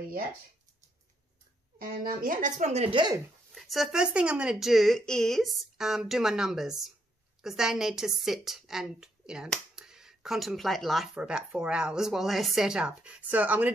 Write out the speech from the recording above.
Yet. And yeah, that's what I'm going to do. So the first thing I'm going to do is do my numbers, because they need to sit and, you know, contemplate life for about 4 hours while they're set up. So I'm going to